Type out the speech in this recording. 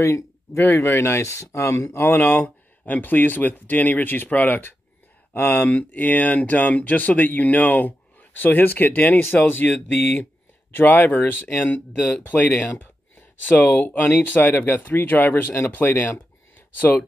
Very, very, very nice. All in all, I'm pleased with Danny Ritchie's product. Just so that you know, so his kit, Danny sells you the drivers and the plate amp. So on each side, I've got three drivers and a plate amp. So